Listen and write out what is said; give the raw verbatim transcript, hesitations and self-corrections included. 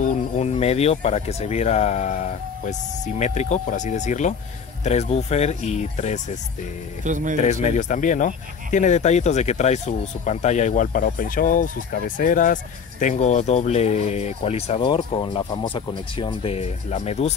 Un, un medio para que se viera pues simétrico, por así decirlo. Tres buffer y tres, este, Tres medios, sí. tres medios también, ¿no? Tiene detallitos de que trae su, su pantalla igual para Open Show, sus cabeceras. Tengo doble ecualizador con la famosa conexión de la Medusa.